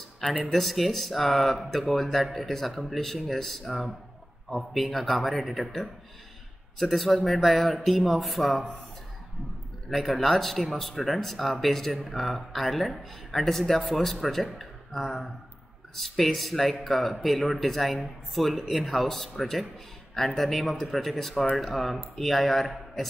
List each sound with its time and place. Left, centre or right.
0.2 s speech: centre
0.5 s speech: centre
9.8 s speech: centre